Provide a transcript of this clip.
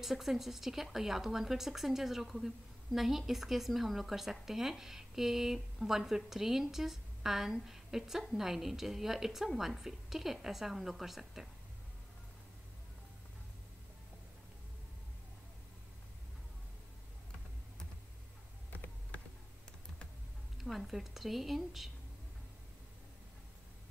6 inches, ठीक है, या तो 1 फीट 6 इंचेस रखोगे, नहीं इस केस में हम लोग कर सकते हैं कि 1 feet 3 inches and it's a 9 inches या it's a 1 feet, ठीक है, ऐसा हम लोग कर सकते हैं। 1 feet 3 inch।